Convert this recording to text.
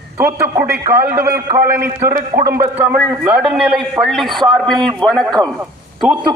Thoothukudi Caldwell colony திருக்குடும்ப Tamil நடுநிலை பள்ளி சார்பில் வணக்கம்.